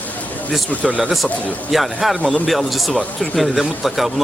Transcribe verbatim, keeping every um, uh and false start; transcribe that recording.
Distribütörlerde satılıyor. Yani her malın bir alıcısı var. Türkiye'de de mutlaka bunu